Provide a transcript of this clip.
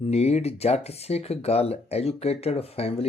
Need Jatt Sikh girl, educated, family.